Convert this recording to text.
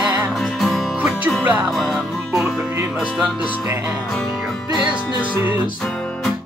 Quit your rowing, both of you must understand. Your business is.